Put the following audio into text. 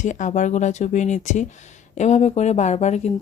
আবার গোলায় চুবিয়ে নিচ্ছি। এভাবে করে বারবার কিন্তু।